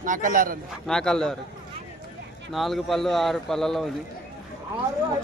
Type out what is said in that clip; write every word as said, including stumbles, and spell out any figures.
నాకల్లారు. నాకల్లారు. నాలుగు పళ్ళు ఆరు పళ్ళలో ఉంది.